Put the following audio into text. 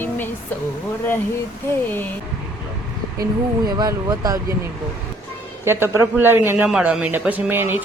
મેં સો રહે ધ. એને હું હે વાલું બતાવજે નહીં બહુ. ત્યાં તો પ્રફુલ્લ આવીને રમાડવા માંડ્યા. પછી મેં એને.